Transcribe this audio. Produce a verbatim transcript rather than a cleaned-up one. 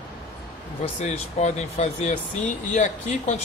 Vocês podem fazer assim e aqui continuar.